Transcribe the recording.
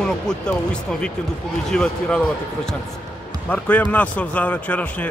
Puno puta u istom vikendu pobeđivati i radovati Korućance. Marko, imam naslov za večerašnje.